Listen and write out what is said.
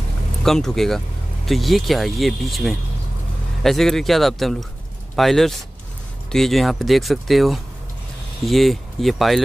कम ठुकेगा। तो ये क्या है, ये बीच में ऐसे करके क्या दाबते हैं हम लोग, पाइलर्स। तो ये जो यहाँ पे देख सकते हो ये पाइलर।